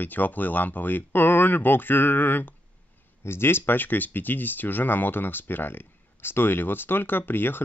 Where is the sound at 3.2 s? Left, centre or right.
Left.